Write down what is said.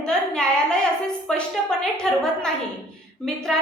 न्यायालय असे स्पष्टपणे ठरवत नाही. मित्रांनो.